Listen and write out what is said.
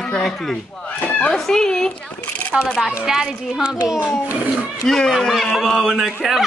Correctly. We'll see. It's all about strategy, huh, baby? Yeah. I don't know about when that camera.